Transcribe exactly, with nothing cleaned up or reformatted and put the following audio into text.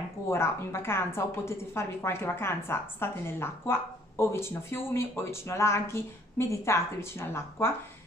Ancora in vacanza o potete farvi qualche vacanza, state nell'acqua o vicino a fiumi o vicino a laghi, meditate vicino all'acqua.